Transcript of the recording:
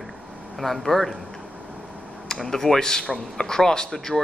and I'm burdened. And the voice from across the Jordan.